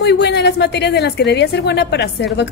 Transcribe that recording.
Muy buena en las materias en las que debía ser buena para ser doctora.